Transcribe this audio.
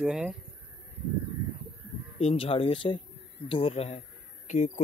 जो है इन झाड़ियों से दूर रहें कि।